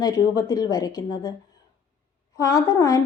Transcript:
രൂപത്തിൽ വരയ്ക്കുന്നത്. ഫാദർ.